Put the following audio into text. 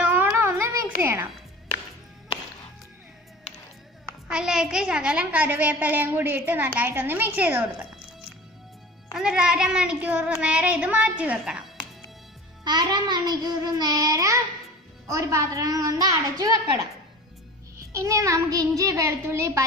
നല്ലോണം ഒന്ന് മിക്സ് ചെയ്യണം. അതിലേക്ക് ശകലം കറിവേപ്പിലയും കൂടി ഇട്ട് നല്ലതായിട്ടൊന്ന് മിക്സ് ചെയ്ത് കൊടുക്കണം. എന്നിട്ട് അരമണിക്കൂർ നേരം ഇത് മാറ്റി വെക്കണം. അരമണിക്കൂർ നേരം ഒരു പാത്രം കൊണ്ട് അടച്ചു വെക്കണം. ഇനി നമുക്ക് ഇഞ്ചി വെളുത്തുള്ളി.